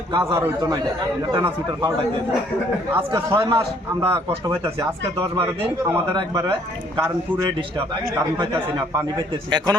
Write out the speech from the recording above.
কাজ আর হইতো না, এটা ট্রান্সমিটার পাল্টাইতে হবে। আজকে 6 মাস আমরা কষ্ট পাইতেছি। আজকে 10-12 দিন আমাদের একবারে কারেন্ট পুরো ডিস্টার্ব, কারেন্ট পাইতেছি না, পানি পাইতেছি। এখন।